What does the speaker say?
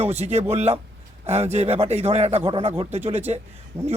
ওসিকে বললাম যে ব্যাপারটা এই ধরনের একটা ঘটনা ঘটতে চলেছে। উনি।